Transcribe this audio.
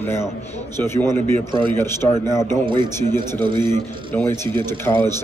Now. So if you want to be a pro, you got to start now. Don't wait till you get to the league. Don't wait till you get to college.